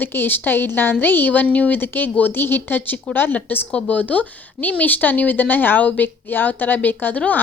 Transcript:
ಇದಕ್ಕೆ ಇಷ್ಟ ಇಲ್ಲ ಅಂದರೆ ಈವನ್ ನೀವು ಇದಕ್ಕೆ ಗೋಧಿ ಹಿಟ್ಟು ಹಚ್ಚಿ ಕೂಡ ಲಟ್ಟಿಸ್ಕೋಬೋದು. ನಿಮ್ಮ ಇಷ್ಟ, ನೀವು ಇದನ್ನು ಯಾವ ಥರ ಬೇಕಾದರೂ.